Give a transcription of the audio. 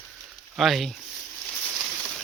आहे.